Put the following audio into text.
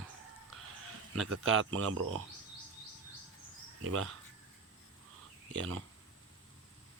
Nakakat, mga bro. Di ba? Yan oh.